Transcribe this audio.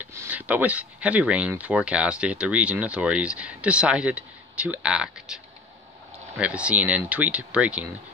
But with heavy rain forecast to hit the region, authorities decided to act. We have a CNN tweet breaking.